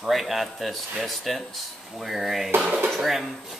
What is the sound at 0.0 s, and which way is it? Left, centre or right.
Speech, centre.